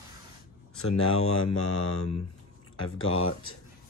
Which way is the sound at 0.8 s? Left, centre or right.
Left.